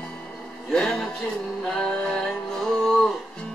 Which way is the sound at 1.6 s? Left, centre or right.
Centre.